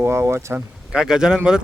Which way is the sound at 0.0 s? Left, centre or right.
Right.